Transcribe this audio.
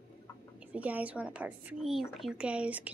If you guys want a part 3, you guys can.